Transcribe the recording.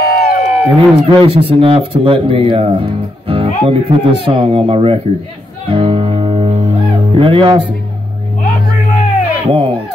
And he was gracious enough to let me put this song on my record. You ready, Austin? 1,